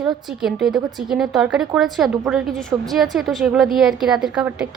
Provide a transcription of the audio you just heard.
Chicken. তো এই দেখো চিকেনের তরকারি করেছি, আর দুপুরের কিছু সবজি আছে, তো সেগুলো দিয়ে আর কি রাতের খাবারটা।